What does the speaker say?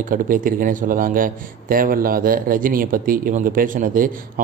கடுப்பேற்றிருக்குன்னே சொல்லலாங்க. தேவையில்லாத ரஜினியை பற்றி இவங்க பேசினது.